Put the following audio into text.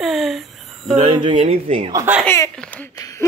You're not even doing anything.